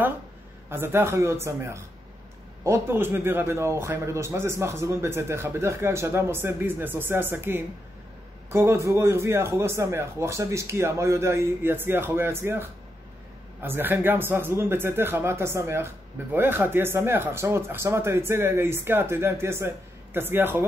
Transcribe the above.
אז אתה יכול להיות שמח. עוד פירוש מביא רבנו אור החיים הקדוש, מה זה שמח זבולון בצאתך? בדרך כלל כשאדם עושה ביזנס, עושה עסקים, כל עוד והוא לא הרוויח, הוא לא שמח. הוא עכשיו השקיע, מה הוא יודע, יצליח או לא יצליח? אז לכן גם שמח זבולון בצאתך, מה אתה שמח? בבואך תהיה שמח. עכשיו אתה יוצא לעסקה, אתה יודע אם תצליח או לא.